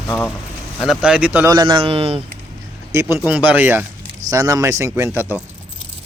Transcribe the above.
Oo. Hanap tayo dito, Lola, ng ipon kong barya. Sana may 50 to.